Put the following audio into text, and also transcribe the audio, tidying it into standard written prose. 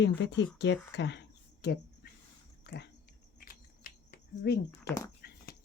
วิ่งไปที่7ค่ะ7ค่ะ วิ่ง7